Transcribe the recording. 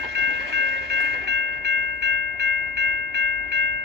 (no speech)